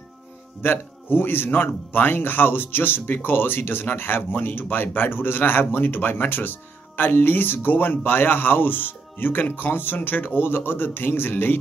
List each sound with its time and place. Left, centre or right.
0.6 s speech: left